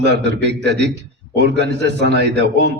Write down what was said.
Yıllardır bekledik. Organize sanayide 10